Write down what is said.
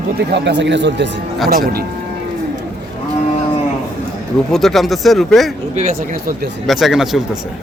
প্রতি খাওয়া বেচা কিনা চলতেছে মোটামুটি। রূপতে টানতেছে, রূপে রূপে বেচা কিনা চলতেছে। বেচা কেনা চলতেছে।